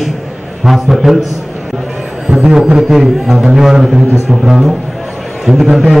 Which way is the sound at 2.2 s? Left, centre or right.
Centre.